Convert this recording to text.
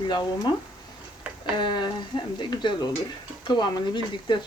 Pilavıma. Hem de güzel olur. Kıvamını bildikten